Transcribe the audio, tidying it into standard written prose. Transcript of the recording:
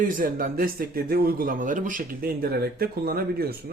Üzerinden desteklediği uygulamaları bu şekilde indirerek de kullanabiliyorsunuz.